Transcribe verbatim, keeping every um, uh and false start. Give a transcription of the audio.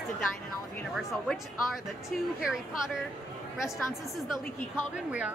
To dine in all of Universal, which are the two Harry Potter restaurants. This is the Leaky Cauldron. We are